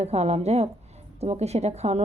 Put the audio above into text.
খাওয়ালাম। যাই হোক, তোমাকে সেটা খাওয়ানোর।